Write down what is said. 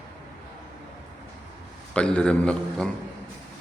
Galler Emlak'tan.